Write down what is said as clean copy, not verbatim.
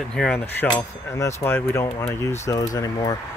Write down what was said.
Sitting here on the shelf, and that's why we don't want to use those anymore.